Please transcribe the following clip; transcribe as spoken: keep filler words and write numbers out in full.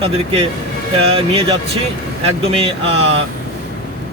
আপনাদেরকে নিয়ে যাচ্ছি একদমই।